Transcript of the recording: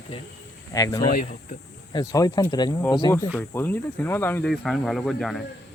একদম। সবাই ভক্ত। সবাই ফ্যান তো রাজমা? অবশ্যই, প্রসেনজিতের সিনেমা তো আমি দেখি, সামি ভালো করে জানে।